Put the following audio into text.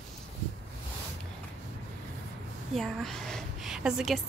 Ja, also gestern.